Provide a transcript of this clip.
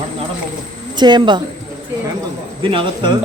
ചേമ്പാ. ഇതിനകത്ത്.